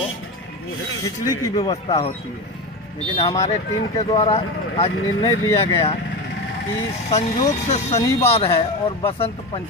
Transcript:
खिचड़ी की व्यवस्था होती है, लेकिन हमारे टीम के द्वारा आज निर्णय लिया गया कि संयोग से शनिवार है और बसंत पंचमी।